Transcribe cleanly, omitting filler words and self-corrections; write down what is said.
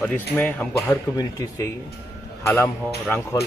और इसमें हमको हर कम्युनिटी चाहिए, हालाम हो, रांगखोल।